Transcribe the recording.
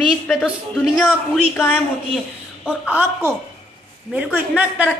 उम्मीद पे तो दुनिया पूरी कायम होती है। और आपको मेरे को इतना तरक्की।